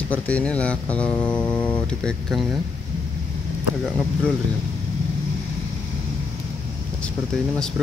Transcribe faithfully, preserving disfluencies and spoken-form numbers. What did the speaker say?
Seperti inilah kalau dipegang ya, agak ngebrol ya. Seperti ini Mas Bro.